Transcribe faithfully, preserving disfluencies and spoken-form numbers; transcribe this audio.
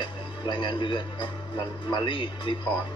รายงานเดือนครับมัน monthly report.